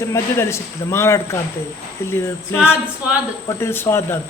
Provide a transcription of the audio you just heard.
ಮಧ್ಯದಲ್ಲಿ ಸಿಗ್ತದೆ ಮಾರಾಡ್ಕ ಅಂತ ಹೇಳಿ ಇಲ್ಲಿ. ಸ್ವಾದ್ ಸ್ವಾದ್. ಹೋಟೆಲ್ ಸ್ವಾದ್ ಅಂತ.